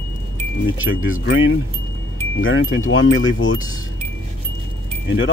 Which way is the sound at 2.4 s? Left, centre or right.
Left.